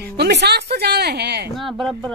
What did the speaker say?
Mummy सांस तो जावे है। ना, बराबर।